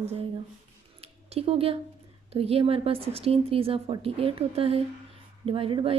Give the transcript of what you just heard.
जाएगा। ठीक हो गया। तो ये हमारे पास 16 3 ज़ा 48 होता है, डिवाइडेड बाय।